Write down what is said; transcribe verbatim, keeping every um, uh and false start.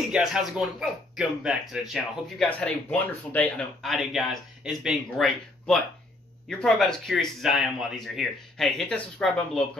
Hey guys, how's it going? Welcome back to the channel. Hope you guys had a wonderful day. I know I did, guys. It's been great, but you're probably about as curious as I am while these are here. Hey, hit that subscribe button below.